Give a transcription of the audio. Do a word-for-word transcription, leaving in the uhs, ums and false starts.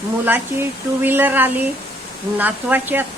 मुलाची two wheeler आली, नातवाची.